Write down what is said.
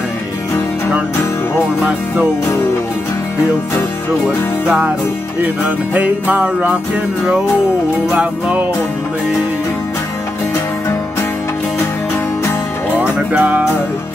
Darkness for my soul, feel so suicidal, even hate my rock and roll. I'm lonely, wanna die.